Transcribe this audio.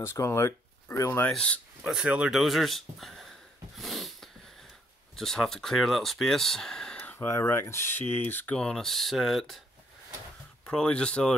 It's going to look real nice with the other dozers. Just have to clear that space. But I reckon she's gonna sit probably just the other